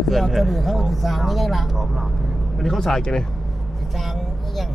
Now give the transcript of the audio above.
ເອົາຕົວນີ້ເຂົາຊິສ້າງອີຫຍັງລະ? ອັນນີ້ເຂົາສ້າງຈັ່ງໃດ? ຊິສ້າງອີຫຍັງ?